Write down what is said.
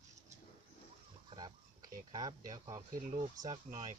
นะครับ โอเคครับ เดี๋ยวขอขึ้นรูปสักหน่อย